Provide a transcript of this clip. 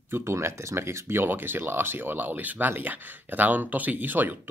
Jutun, että esimerkiksi biologisilla asioilla olisi väliä. Ja tämä on tosi iso juttu.